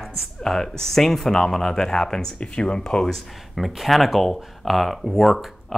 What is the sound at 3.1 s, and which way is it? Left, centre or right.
Speech, centre.